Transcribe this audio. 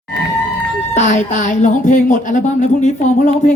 ตายตายร้องเพลงหมดอัลบั้มแล้วพรุ่งนี้ฟอร์มเขาร้องเพลง